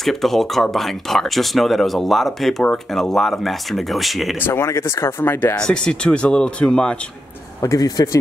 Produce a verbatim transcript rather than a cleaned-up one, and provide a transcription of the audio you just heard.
Skip the whole car buying part. Just know that it was a lot of paperwork and a lot of master negotiating. So I want to get this car for my dad. sixty-two is a little too much. I'll give you fifteen.